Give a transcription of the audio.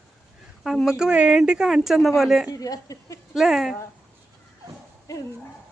അമ്മക്ക് വേണ്ടി കാണിച്ചു തന്ന പോലെ അല്ലേ?